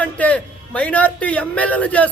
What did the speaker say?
అంటే మైనార్టీ ఎమ్మెల్యేలు.